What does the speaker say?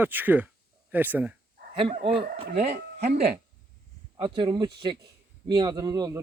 Çıkıyor her sene. Hem o ne hem de atıyorum bu çiçek miadını doldur.